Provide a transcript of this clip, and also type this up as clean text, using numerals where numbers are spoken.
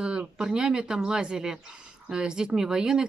парнями там лазили, с детьми военных.